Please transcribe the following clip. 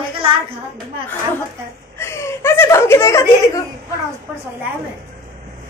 लार खा, दिमाग खराब मत कर। ऐसे धमकी देगा दीदी को। परसों लाया मैं।